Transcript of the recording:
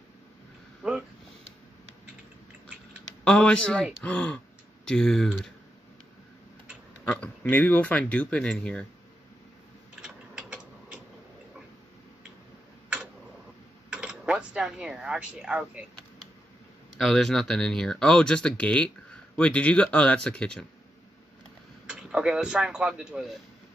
Look. Oh, I see. Right. Dude. Maybe we'll find Dupin in here. What's down here? Actually, okay. Oh, there's nothing in here. Oh, just a gate? Wait, did you go? Oh, that's the kitchen. Okay, let's try and clog the toilet.